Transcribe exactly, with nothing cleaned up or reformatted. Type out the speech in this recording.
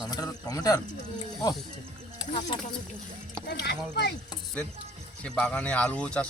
টমেটোর টমেটোর ও সে বাগানে আলু চাষ।